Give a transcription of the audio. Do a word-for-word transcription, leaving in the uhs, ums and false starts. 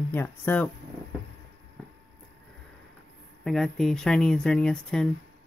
Yeah, so I got the shiny Xerneas tin.